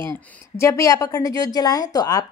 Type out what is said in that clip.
जब भी आप अखंड ज्योत जलाएं तो आप।